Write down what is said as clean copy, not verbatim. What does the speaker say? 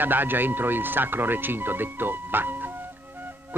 Adagia entro il sacro recinto detto Vat.